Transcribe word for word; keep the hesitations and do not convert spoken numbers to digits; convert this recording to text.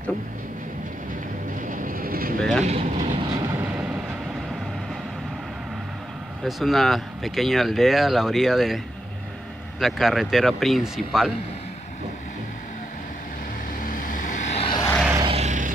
Vean. Es una pequeña aldea a la orilla de la carretera principal.